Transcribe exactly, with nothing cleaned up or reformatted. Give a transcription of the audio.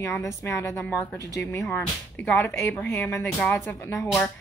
On this mound and the marker to do me harm. The God of Abraham and the gods of Nahor.